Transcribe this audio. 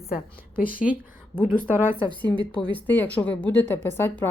Пишіть, буду старатися всім відповісти, якщо ви будете писати правильно.